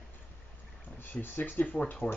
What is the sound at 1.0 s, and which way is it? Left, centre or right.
Speech, left.